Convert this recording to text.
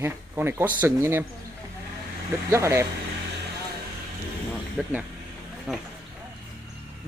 Con này có sừng nha anh em. Đít rất là đẹp. Đó, đít nè.